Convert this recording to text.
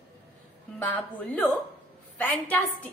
মা বলল, ফ্যান্টাস্টিক।